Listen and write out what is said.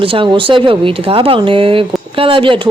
တစ်ချောင်းကိုဆွဲဖြုတ်ပြီးတကားပေါင်ထဲကိုကန့်လက်ပြက်ထိုး